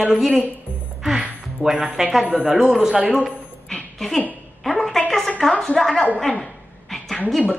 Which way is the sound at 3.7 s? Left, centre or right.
Centre.